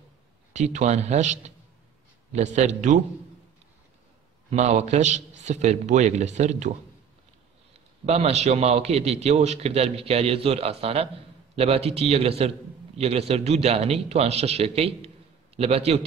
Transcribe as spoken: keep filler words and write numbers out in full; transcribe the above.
T توان هەشت لەسەر دوو، ماوەکەش سفر بۆ یەک لەسەر دوو. بامان شێوە ماوەکەی ئەدەیتەوەش کردار بیرکاریە زۆر ئاسانە. لە باتی t یەک لەسەر یەک لەسەر دوو دانەی توان شەشێکەی، لە باتی ئەو.